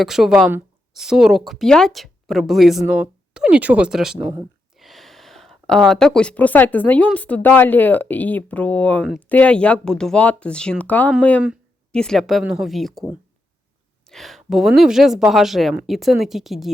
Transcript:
Якщо вам 45 приблизно, то нічого страшного. Так ось про сайти знайомств далі і про те, як будувати з жінками після певного віку. Бо вони вже з багажем, і це не тільки діти.